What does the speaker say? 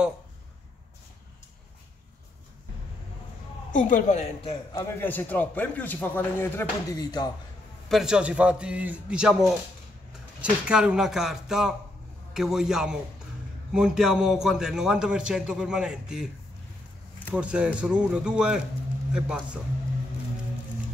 Un permanente, a me piace troppo, e in più ci fa guadagnare 3 punti vita, perciò ci fa, diciamo, cercare una carta che vogliamo. Montiamo quant'è? Il 90% permanenti? Forse solo uno, due e basta.